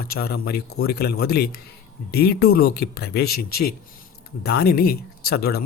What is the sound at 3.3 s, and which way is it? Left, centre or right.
Speech, left.